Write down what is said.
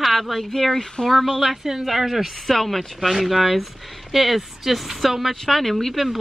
Have like very formal lessons. Ours are so much fun, you guys. It is just so much fun, and we've been